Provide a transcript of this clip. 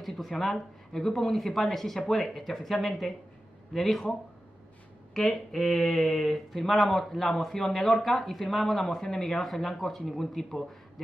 Institucional, el Grupo Municipal de Sí Se Puede, oficialmente, le dijo que firmáramos la moción de Lorca y firmáramos la moción de Miguel Ángel Blanco sin ningún tipo de